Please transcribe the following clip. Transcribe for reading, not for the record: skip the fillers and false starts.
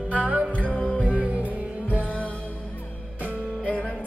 I'm going down, and I'm